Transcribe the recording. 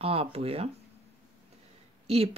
АБ. И